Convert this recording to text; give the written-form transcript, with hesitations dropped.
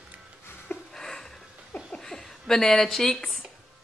Banana cheeks.